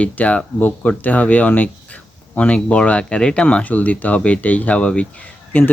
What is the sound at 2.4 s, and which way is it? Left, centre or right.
Speech, left.